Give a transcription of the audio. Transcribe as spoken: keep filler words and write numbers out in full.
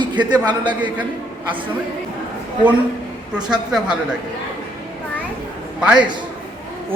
খেতে ভালো লাগে এখানে আশ্রমে? কোন প্রসাদটা ভালো লাগে? পায়েস।